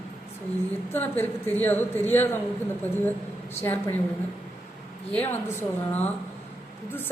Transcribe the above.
So இது எத்தனை பேருக்கு தெரியாதோ, தெரியாதவங்களுக்கு இந்த பதிவை ஷேர் பண்ணி விடுங்க. ஏன் வந்து சொல்கிறேன்னா, புதுசாக.